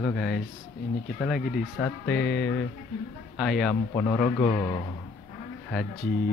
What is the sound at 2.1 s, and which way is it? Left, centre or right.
Speech, left.